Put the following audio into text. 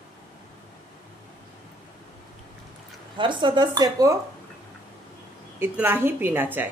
हर सदस्य को इतना ही पीना चाहिए।